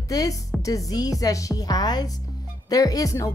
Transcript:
This disease that she has, there is no